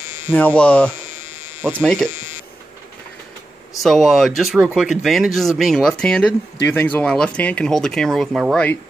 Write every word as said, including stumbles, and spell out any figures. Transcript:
Now, uh, let's make it. So, uh, just real quick, advantages of being left-handed. Do things with my left hand, can hold the camera with my right.